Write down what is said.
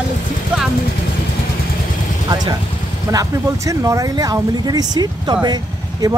Seat তো আমি। আচ্ছা, মানে আপনি বলছেন নড়াইলে আওয়ামী লীগেরই সিট, তবে এবার।